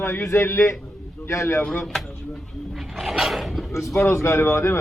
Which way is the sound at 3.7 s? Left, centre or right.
Left.